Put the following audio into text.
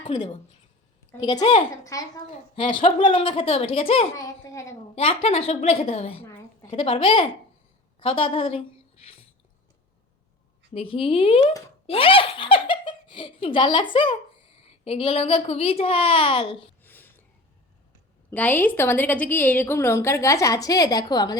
এক্ষুনি দেবো, ঠিক আছে? হ্যাঁ, সবগুলো লঙ্কা খেতে হবে, ঠিক আছে? একটা না, সবগুলো খেতে হবে। খেতে পারবে? খাও তাড়াতাড়ি। দেখি, ঝাল লাগছে? এগুলো লঙ্কা খুবই ঝাল। গাইস, তোমাদের কাছে কি এইরকম লঙ্কার গাছ আছে? দেখো আমাদের।